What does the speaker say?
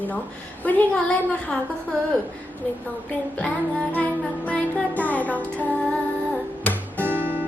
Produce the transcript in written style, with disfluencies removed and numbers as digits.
เนาะวิธีการเล่นนะคะก็คือไม่ต้องเปลี่ยนแปลงอะไรมากมายก็ได้หรอกเธอ